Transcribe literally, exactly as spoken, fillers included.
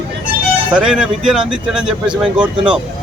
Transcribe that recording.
సరైన విద్యను అందించడం చెప్పేసి మేము కోరుతున్నాం.